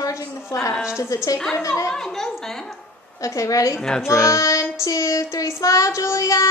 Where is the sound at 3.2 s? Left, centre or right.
Left.